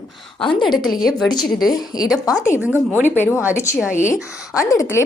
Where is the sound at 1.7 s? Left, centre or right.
Left.